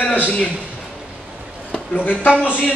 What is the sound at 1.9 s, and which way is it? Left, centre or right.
Speech, left.